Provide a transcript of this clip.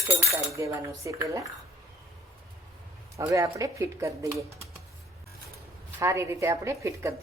ઉતારી દેવાનું છે પહેલાં. હવે આપણે ફિટ કરી દઈએ. સારી રીતે આપણે ફિટ કરી.